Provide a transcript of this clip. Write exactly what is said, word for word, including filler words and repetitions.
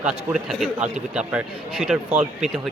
কাজ করে থাকেন, আলটিমেটলি আপনার সেটার ফল পেতে হয়।